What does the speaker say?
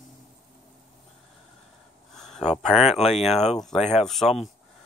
So apparently, you know, they have some